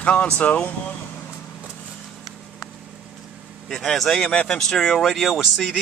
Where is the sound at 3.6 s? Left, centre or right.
Centre.